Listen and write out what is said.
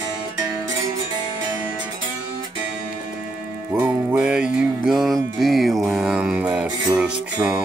Well, where you gonna be when that first